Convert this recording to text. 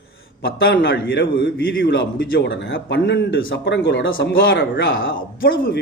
10ஆம் நாள் இரவு வீதி உலா முடிஞ்ச உடனே 12 சப்பரங்களோட சம்ஹார விழா அவ்வளவு.